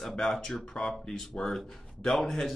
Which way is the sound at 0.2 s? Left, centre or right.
Centre.